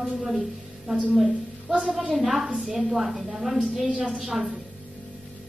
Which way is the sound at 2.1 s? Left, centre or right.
Centre.